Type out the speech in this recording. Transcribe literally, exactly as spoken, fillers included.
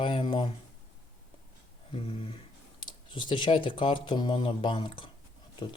Зустрічайте карту Монобанк. Тут.